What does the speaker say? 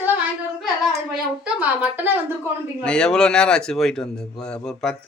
எல்லாம் வாங்கிட்டு வரதுக்குள்ள எல்லாம் வாங்கி போய் விட்டா மட்டனே வந்திருக்கணும். நான் எவ்வளோ நேரம் ஆச்சு போயிட்டு வந்து? ஒரு 10.